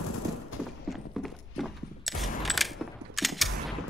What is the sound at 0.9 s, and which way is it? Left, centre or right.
Walk, centre.